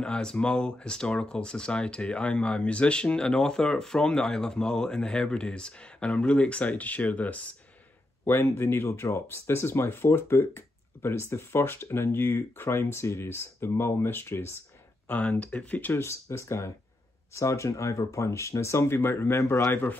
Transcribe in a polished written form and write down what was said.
As Mull Historical Society. I'm a musician and author from the Isle of Mull in the Hebrides, and I'm really excited to share this, When the Needle Drops. This is my fourth book, but it's the first in a new crime series, the Mull Mysteries, and it features this guy, Sergeant Ivor Punch. Now, some of you might remember Ivor.